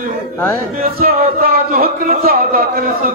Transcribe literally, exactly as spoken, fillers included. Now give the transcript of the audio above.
اسان توهان جو حق نٿا ادا ڪري سگهون۔